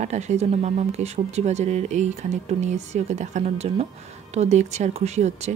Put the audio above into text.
সেই জন্য মাম্মামকে সবজি বাজারের এইখানে একটু নিয়ে এসেছি ওকে দেখানোর জন্য। তো দেখছে আর খুশি হচ্ছে।